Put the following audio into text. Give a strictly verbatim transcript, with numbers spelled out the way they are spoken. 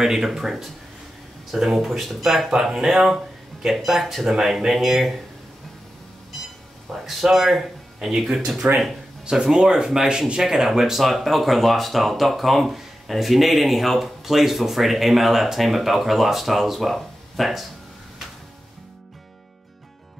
Ready to print. So then we'll push the back button now, get back to the main menu, like so, and you're good to print. So for more information, check out our website, belco lifestyle dot com, and if you need any help, please feel free to email our team at Belco Lifestyle as well. Thanks.